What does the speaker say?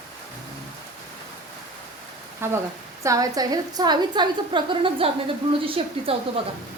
हा बघा, चावायचा हे चावी चावीचं प्रकरणच जात नाही. तर ब्रुनोची शेपटी चावतो बघा.